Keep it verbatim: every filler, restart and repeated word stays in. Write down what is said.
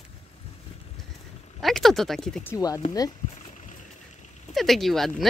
A kto to taki, taki ładny? Kto taki ładny?